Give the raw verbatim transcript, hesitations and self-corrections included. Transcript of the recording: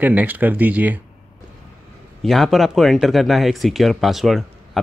Next कर दीजिए। यहाँ पर आपको एंटर करना है एक सिक्योर पासवर्ड।